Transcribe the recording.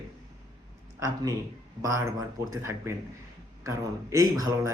আপনি বারবার পড়তে থাকবেন, কারণ এই ভালো।